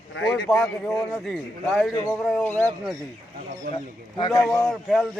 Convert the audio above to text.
કોઈ પાક રહ્યો નથી, રાયડું વપરાય એવો વેપ નથી, ફુલાવર ફેલ.